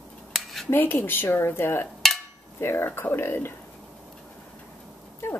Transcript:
Making sure that they're coated. They look